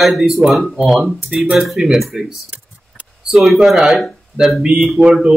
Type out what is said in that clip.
This one on 3 by 3 matrix. So if I write that B equal to